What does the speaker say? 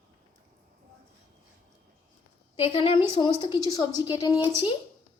তো এখানে আমি সমস্ত কিছু সবজি কেটে নিয়েছি।